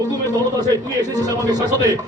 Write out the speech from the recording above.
হুকুমের দলদাসে তুই এসেছিস আমাকে শাসাতে।